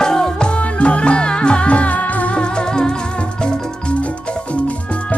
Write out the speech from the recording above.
Karuhun urang.